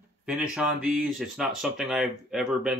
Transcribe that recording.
Finish on these, it's not something I've ever been